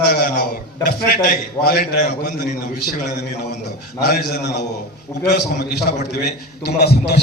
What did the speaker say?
ನಾವು ಡೆಫಿನೆಟ್ ಆಗಿ ವಾಲಂಟಿಯರ್ ಬಂದು ನಿನ್ನ ವಿಷಯಗಳನ್ನು, ನಿನ್ನ ಒಂದು ನಾಲೆಜ್ ಅನ್ನು ನಾವು ಉಪಯೋಗಿಸ್ಕೊಳಕ್ಕೆ ಇಷ್ಟಪಡ್ತೀವಿ. ತುಂಬಾ ಸಂತೋಷ.